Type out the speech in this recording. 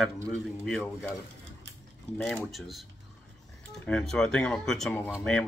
Have a moving meal. We got manwiches. And so I think I'm gonna put some of my